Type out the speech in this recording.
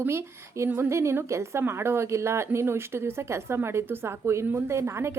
ಭೂಮಿ, ಇನ್ನು ಮುಂದೆ ನೀನು ಕೆಲಸ ಮಾಡೋ ಹಾಗಿಲ್ಲ, ನೀನು ಇಷ್ಟು ದಿವಸ ಕೆಲಸ ಮಾಡಿದ್ದು ಸಾಕು, ಇನ್ನು ಮುಂದೆ ನಾನೇ.